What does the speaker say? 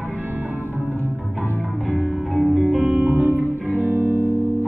(no speech)